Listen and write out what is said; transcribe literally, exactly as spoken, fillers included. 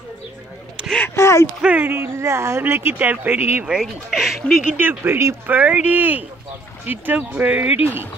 Hi, birdie love. Look at that pretty birdie. Look at that pretty birdie. She's so pretty.